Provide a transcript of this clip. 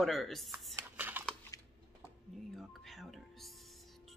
Powders. New York powders.